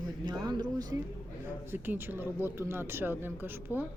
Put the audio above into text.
Дня, друзі. Закінчила роботу над ще одним кашпо.